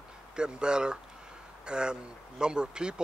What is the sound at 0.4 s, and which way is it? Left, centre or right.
Speech, right.